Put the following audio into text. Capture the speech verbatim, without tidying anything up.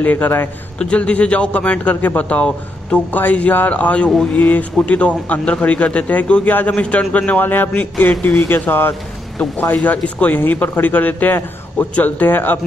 लेकर आए, तो जल्दी से जाओ कमेंट करके बताओ। तो गाइस यार आज ये स्कूटी तो हम अंदर खड़ी कर देते हैं क्योंकि आज हम स्टंट करने वाले हैं अपनी A T V के साथ। तो गाइस यार इसको यहीं पर खड़ी कर देते हैं और चलते हैं अपनी।